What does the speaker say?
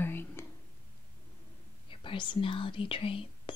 Your personality traits.